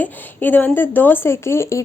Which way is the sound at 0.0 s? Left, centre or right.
Left.